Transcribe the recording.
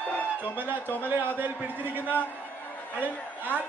ചുമല ചുമല അതേൽ പിടിച്ചിരിക്കുന്ന കളി. ആ.